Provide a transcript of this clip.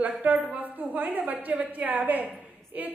ક્લટર્ડ વસ્તુ હોય ને વચ્ચે વચ્ચે આવે એ.